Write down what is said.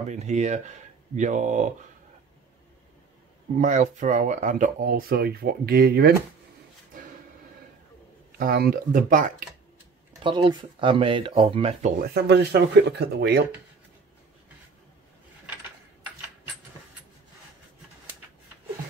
In here your miles per hour and also what gear you're in. And the back paddles are made of metal. Let's just have a quick look at the wheel.